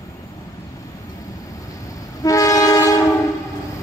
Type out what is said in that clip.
(no speech)